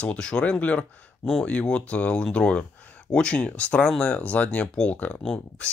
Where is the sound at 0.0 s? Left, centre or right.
Centre.